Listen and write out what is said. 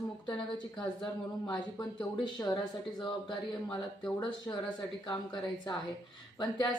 मुक्ताईनगरची खासदार म्हणून माझी पण तेवढीच शहरासाठी जबाबदारी आहे, मला तेवढंच शहरासाठी काम करायचं आहे. पण त्या